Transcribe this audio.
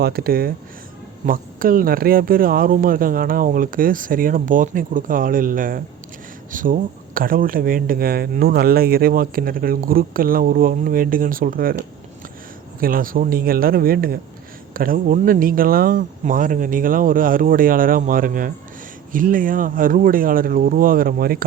பார்த்துட்டு மக்கள் நிறையா பேர் ஆர்வமாக இருக்காங்க, ஆனால் அவங்களுக்கு சரியான போதனை கொடுக்க ஆள் இல்லை. ஸோ கடவுள்கிட்ட வேண்டுங்க, இன்னும் நல்ல இறைவாக்கினர்கள் குருக்கள்லாம் உருவாகணும்னு வேண்டுங்கன்னு சொல்கிறாரு. ஓகேங்களா? ஸோ நீங்கள் எல்லோரும் வேண்டுங்க கடவுள். ஒன்று நீங்களாம் மாறுங்க, நீங்களாம் ஒரு அறுவடையாளராக மாறுங்க. இல்லையா அறுவடையாளர்கள் உருவாகிற மாதிரி.